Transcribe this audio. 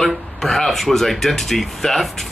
It perhaps was identity theft.